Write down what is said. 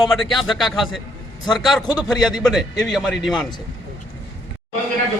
માટે ક્યાં ધક્કા ખાશે? સરકાર ખુદ ફરિયાદી બને એવી અમારી ડિમાન્ડ છે.